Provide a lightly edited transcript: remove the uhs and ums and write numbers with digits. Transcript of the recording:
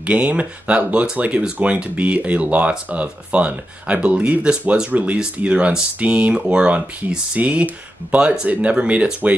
Game that looked like it was going to be a lot of fun. I believe this was released either on Steam or on PC, but it never made its way